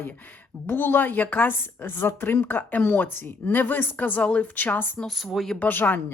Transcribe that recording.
Була якась затримка емоцій, не висказали вчасно свої бажання.